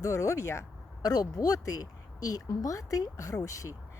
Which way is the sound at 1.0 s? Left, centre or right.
Left.